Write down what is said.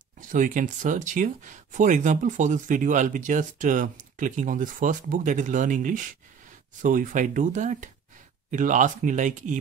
So you can search here. For example, for this video, I'll be just clicking on this first book, that is Learn English. So if I do that, it'll ask me like